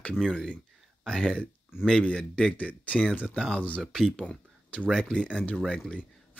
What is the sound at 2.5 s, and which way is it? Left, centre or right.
Speech, left.